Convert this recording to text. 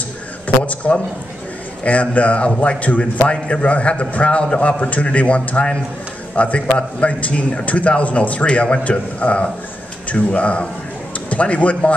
Poets Club. And I would like to invite everyone. I had the proud opportunity one time, I think about 2003, I went to Plentywood,